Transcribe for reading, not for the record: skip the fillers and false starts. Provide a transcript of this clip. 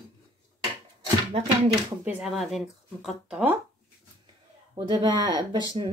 باقي عندي الخبيز عاد غادي نقطعو. ودابا باش.